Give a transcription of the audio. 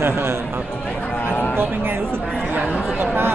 ครับ สิงโตเป็นไงรู้สึกเสียงสุขภาพ